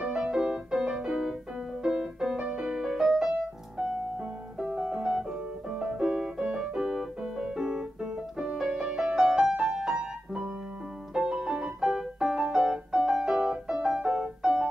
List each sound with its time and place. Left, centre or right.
0.0 s music: centre
4.6 s piano: centre
5.7 s music: centre
6.6 s keyboard: centre
7.4 s piano: centre
11.1 s music: centre